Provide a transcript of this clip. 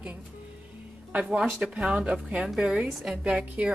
I've washed a pound of cranberries, and back here